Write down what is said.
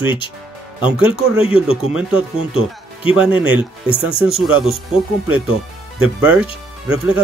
Switch. Aunque el correo y el documento adjunto que iban en él están censurados por completo, The Verge refleja